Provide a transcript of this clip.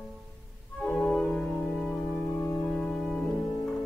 (no speech)